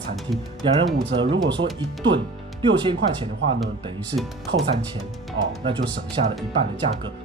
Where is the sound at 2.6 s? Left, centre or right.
Centre.